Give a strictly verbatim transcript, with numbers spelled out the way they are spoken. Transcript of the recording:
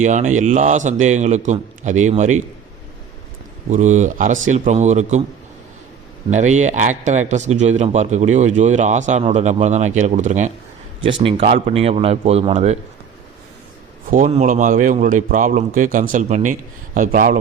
எல்லா சந்தேகங்களுக்கும், அதே மாதிரி ஒரு அரசியல் பிரமுகருக்கும் நிறைய ஆக்டர் ஆக்ட்ரஸ்க்கு ஜோதிடம் பார்க்கக்கூடிய ஒரு ஜோதிட ஆசானோட நம்பர் தான் நான் கீழே கொடுத்துருக்கேன். ஜஸ்ட் நீங்கள் கால் பண்ணீங்க அப்படின்னா போதுமானது. ஃபோன் மூலமாகவே உங்களுடைய ப்ராப்ளம்க்கு கன்சல்ட் பண்ணி அது ப்ராப்ளம்.